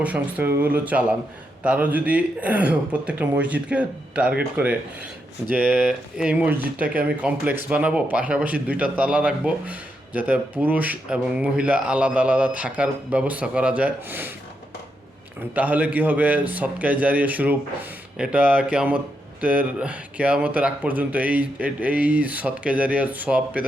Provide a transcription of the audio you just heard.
সংস্থাগুলো চালান, তারা যদি প্রত্যেকটা মসজিদকে টার্গেট করে যে এই মসজিদটাকে আমি কমপ্লেক্স বানাবো, পাশাপাশি দুইটা তালা রাখবো যাতে পুরুষ এবং মহিলা আলাদা আলাদা থাকার ব্যবস্থা করা যায়, তাহলে কি হবে, সদকায়ে জারিয়া স্বরূপ এটা কেয়ামতের আগ পর্যন্ত এই সদকায়ে জারিয়ার সওয়াব পেতে।